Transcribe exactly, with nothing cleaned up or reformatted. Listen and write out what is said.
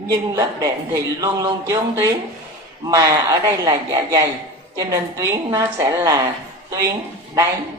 Nhưng lớp đệm thì luôn luôn chứa ống tuyến, mà ở đây là dạ dày, cho nên tuyến nó sẽ là tuyến đáy.